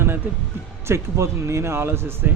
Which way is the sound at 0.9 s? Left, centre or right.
Right.